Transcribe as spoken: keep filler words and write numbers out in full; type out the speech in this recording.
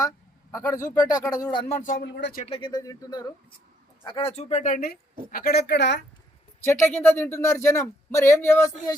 అక్కడ చూపెట్టి, అక్కడ చూడు, హనుమాన్ స్వాములు కూడా చెట్ల కింద తింటున్నారు. అక్కడ చూపెట్టండి, అక్కడక్కడ చెట్ల కింద తింటున్నారు జనం. మరి ఏం వ్యవస్థ?